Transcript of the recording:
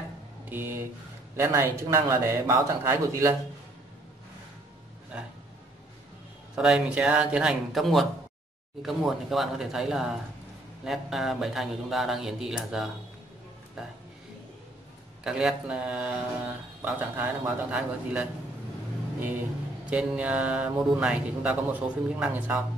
Thì led này chức năng là để báo trạng thái của relay. Đây. Sau đây mình sẽ tiến hành cấp nguồn. Khi cấp nguồn thì các bạn có thể thấy là led 7 thanh của chúng ta đang hiển thị là giờ. Đây. Các led báo trạng thái đang báo trạng thái của các relay. Thì trên module này thì chúng ta có một số phím chức năng như sau.